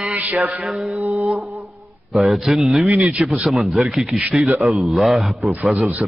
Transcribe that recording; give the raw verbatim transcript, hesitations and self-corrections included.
شكور. آیا ته نه وینې چې په سمندر کې کښتۍ د الله په فضل سره؟